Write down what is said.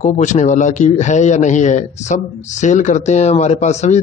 को पूछने वाला कि है या नहीं है। सब सेल करते हैं, हमारे पास सभी।